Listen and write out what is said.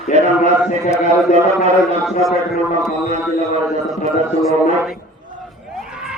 ఎర్రం రాజశేఖర్ గారు, దొండపాడు, నర్సరావుపేట మండలం, పల్నాడు జిల్లా వారి జత ప్రదర్శనలో ఉన్నాయి.